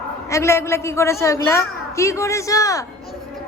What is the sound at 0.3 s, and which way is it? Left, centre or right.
A woman's voice, centre.